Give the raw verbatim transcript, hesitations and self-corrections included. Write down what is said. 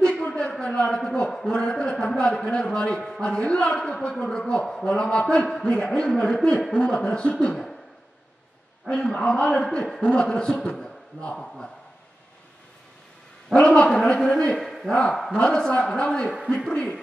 கொண்டே இருக்கும் எல்லா இடத்துக்கும். ஒரு இடத்துல தங்காது கிணறு மாதிரி அது எல்லா இடத்துக்கும் போய் கொண்டிருக்கும். உலமாக்கள் நீங்க இல்ம் எடுத்து உம்மத்துல சுத்துங்க, இல்ம் அமால் எடுத்து உம்மத்துல சுத்துங்க. அல்லாஹ் அக்பர். உலமாக்கள் நினைக்கிறது மதரசா, அதாவது இப்படி.